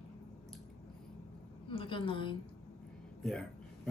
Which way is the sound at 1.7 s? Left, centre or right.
Centre.